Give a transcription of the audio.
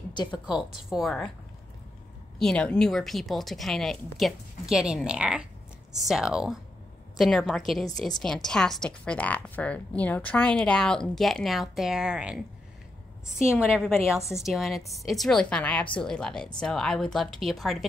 Difficult for, you know, newer people to kind of get in there. So the NerdMarket is fantastic for that, for, you know, trying it out and getting out there and seeing what everybody else is doing. It's really fun. I absolutely love it. So I would love to be a part of it.